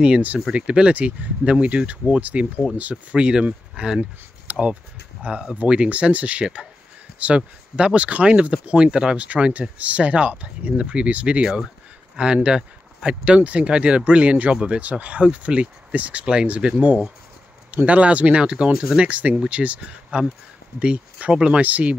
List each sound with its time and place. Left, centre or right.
0.5 s speech: right
3.2 s speech: right
5.7 s speech: right
12.4 s speech: right
21.5 s speech: right